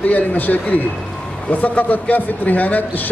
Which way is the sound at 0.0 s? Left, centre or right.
Left.